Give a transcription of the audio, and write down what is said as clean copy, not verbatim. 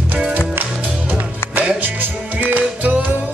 Lecz czuję to.